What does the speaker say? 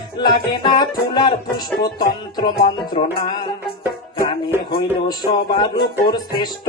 লাগে না ফুলার পুষ্প তন্ত্র মন্ত্রণা, গানে হইল সবার উপর শ্রেষ্ঠ।